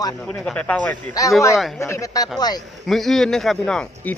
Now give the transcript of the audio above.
ผู้หนึงก็ไปป้าไว้สิ ไม่ว่า มื้อนี้ไปตัดอ้อย มืออื่นนะครับพี่น้อง